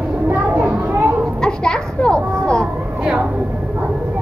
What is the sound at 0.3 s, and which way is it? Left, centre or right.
Children playing, right.